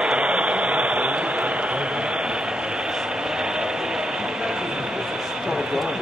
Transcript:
It's all gone.